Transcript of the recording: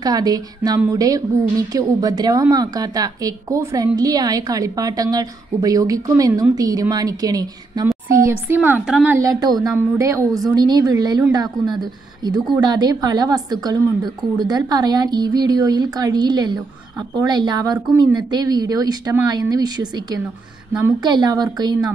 ക്കാതെ നമ്മുടെ ഭൂമിക്ക് ഉപദ്രവമാക്കാത്ത എക്കോ ഫ്രണ്ട്ലിയായ കളിപ്പാട്ടങ്ങൾ ഉപയോഗിക്കുമെന്നും തീരുമാനിക്കണേ. CFC മാത്രമല്ല ട്ടോ നമ്മുടെ ഓസോണിനെ വിള്ളലുണ്ടാക്കുന്നത്. ഇതുകൂടാതെ പല വസ്തുക്കളുമുണ്ട്. കൂടുതൽ പറയാൻ ഈ വീഡിയോയിൽ കഴിയില്ലല്ലോ. അപ്പോൾ എല്ലാവർക്കും ഇന്നത്തെ വീഡിയോ ഇഷ്ടമായെന്ന് വിശ്വസിക്കുന്നു. നമുക്കെല്ലാവർക്കും.